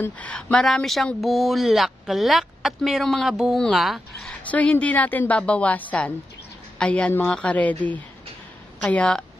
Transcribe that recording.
Marami siyang bulaklak at mayroong mga bunga. So, hindi natin babawasan. Ayan, mga karedy. Kaya,